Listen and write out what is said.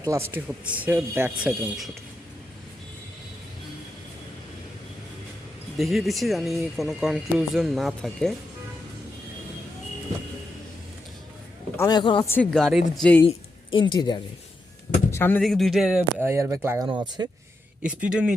লাস্টে হচ্ছে ব্যাক সাইডের অংশটা দেখিয়ে দিচ্ছি, জানি কোনো কনক্লুশন না থাকে। আমি এখন আছি গাড়ির যেই ইন্টেরিয়ারে, সামনের দিকে দুইটা এয়ারব্যাগ লাগানো আছে, স্পিডোমিটার।